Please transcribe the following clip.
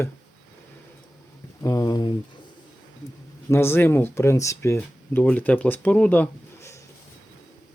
На зиму, в принципі, доволі тепла споруда.